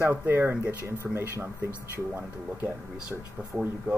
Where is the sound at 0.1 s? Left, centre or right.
Right.